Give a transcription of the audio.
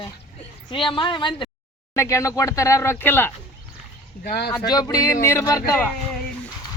CM ಮಂತ್ರಿ ಹೆಣ್ಣು ಕೊಡ್ತಾರ, ರೊಕ್ಕಿಲ್ಲ. ಆ ಜೋಪಡಿ ನೀರು ಬರ್ತಾವ.